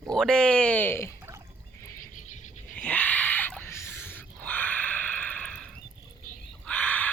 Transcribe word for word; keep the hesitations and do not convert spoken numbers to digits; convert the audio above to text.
ওরে।